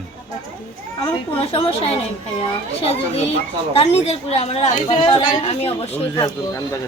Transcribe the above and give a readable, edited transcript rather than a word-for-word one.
আমার কোনো সমস্যাই নেই ভাইয়া, সে যদি তার নিজের করে আমার রাখতে পারে আমি অবশ্যই থাকবো।